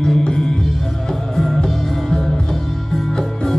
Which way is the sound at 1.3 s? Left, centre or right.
Centre.